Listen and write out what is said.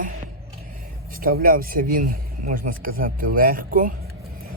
Вставлявся він, можна сказати, легко.